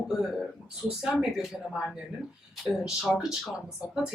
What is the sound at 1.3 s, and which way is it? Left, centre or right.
Speech, centre.